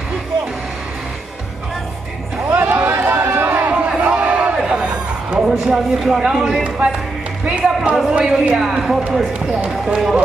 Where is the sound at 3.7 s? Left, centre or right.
Right.